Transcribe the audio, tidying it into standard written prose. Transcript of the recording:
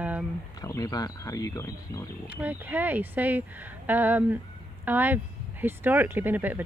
Tell me about how you got into Nordic walking. Okay, so I've historically been a bit of a